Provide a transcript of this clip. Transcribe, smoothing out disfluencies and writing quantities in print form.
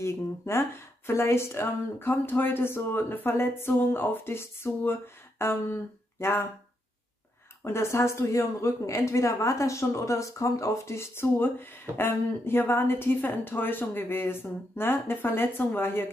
Ne? Vielleicht kommt heute so eine Verletzung auf dich zu, ja, und das hast du hier im Rücken. Entweder war das schon oder es kommt auf dich zu. Hier war eine tiefe Enttäuschung gewesen, ne? Eine Verletzung war hier.